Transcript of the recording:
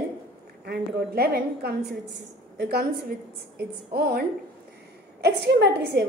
Android 11 comes with its own extreme battery saver.